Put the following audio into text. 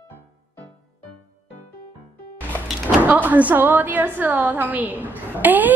哦，很熟哦，第二次哦，汤米。哎。